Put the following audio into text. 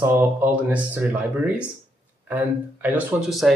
Install all the necessary libraries. And I just want to say